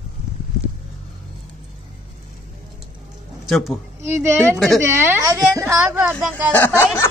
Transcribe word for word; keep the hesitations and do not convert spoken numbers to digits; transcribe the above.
చెప్పు. ఇదే ఇదే అదే నాకు అర్థం కాదు.